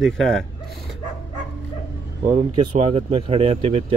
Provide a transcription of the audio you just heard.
दिखा है और उनके स्वागत में खड़े हैं तिब्बत।